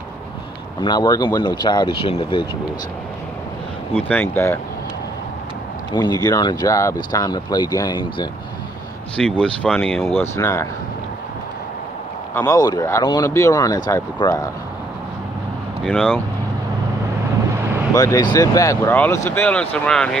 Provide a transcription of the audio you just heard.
I'm not working with no childish individuals who think that when you get on a job, it's time to play games and see what's funny and what's not. I'm older. I don't want to be around that type of crowd, you know? But they sit back with all the surveillance around here.